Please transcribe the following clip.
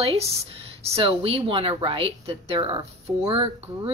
Place. So we want to write that there are 4 groups.